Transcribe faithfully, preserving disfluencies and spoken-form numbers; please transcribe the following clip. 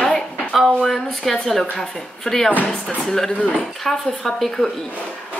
Og øh, nu skal jeg til at lave kaffe, for det er jeg jo mester til, og det ved I. Kaffe fra B K I.